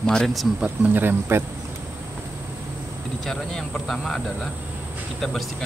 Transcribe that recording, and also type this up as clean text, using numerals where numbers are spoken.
Kemarin sempat menyerempet. Jadi caranya yang pertama adalah kita bersihkan.